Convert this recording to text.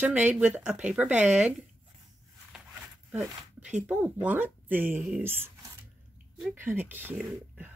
They're made with a paper bag, but people want these. They're kind of cute.